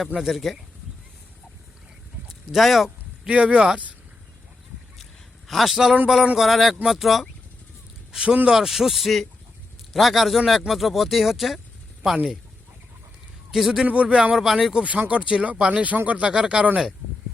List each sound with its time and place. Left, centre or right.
0.2 s speech: centre
2.2 s speech: centre
3.2 s speech: centre
5.5 s speech: centre
8.1 s speech: centre
13.5 s speech: centre
13.8 s speech: right
14.3 s speech: centre
14.8 s speech: right